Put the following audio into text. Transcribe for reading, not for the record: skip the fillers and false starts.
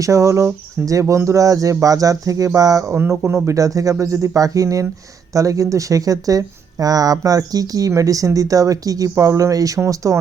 বিষয় হলো যে বন্ধুরা, যে বাজার থেকে বা অন্য কোনো বিডার থেকে আপনি যদি পাখি নেন, তাহলে কিন্তু সেক্ষেত্রে আপনার কি কি মেডিসিন দিতে হবে, কি কি প্রবলেম, এই সমস্ত।